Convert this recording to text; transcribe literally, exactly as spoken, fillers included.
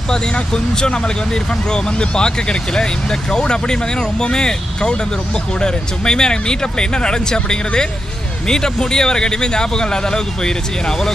பார்த்தீங்கன்னா கொஞ்சம் நம்மளுக்கு வந்து இர்ஃபான் ப்ரோ வந்து பார்க்க கிடைக்கல. இந்த க்ரௌட் அப்படின்னு பார்த்தீங்கன்னா ரொம்பவுமே க்ரௌட் வந்து ரொம்ப கூட இருந்துச்சு. உண்மையுமே எனக்கு மீட்டப்பில் என்ன நடந்துச்சு அப்படிங்கிறது மீட்டப் முடிய வர கட்டியுமே ஞாபகம் இல்லாத அளவுக்கு போயிருச்சு. ஏன்னா அவ்வளோ.